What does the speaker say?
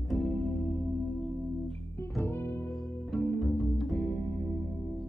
(no speech)